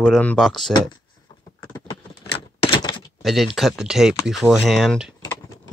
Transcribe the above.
Would unbox it. I did cut the tape beforehand.